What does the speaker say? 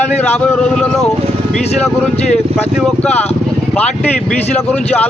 రాబోయే రోజులలో బీసీల గురించి ప్రతి ఒక్క పార్టీ బీసీల గురించి.